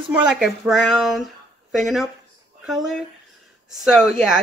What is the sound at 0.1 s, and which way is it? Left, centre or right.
Speech, centre.